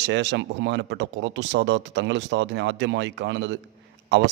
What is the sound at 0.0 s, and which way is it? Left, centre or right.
A man's voice, right.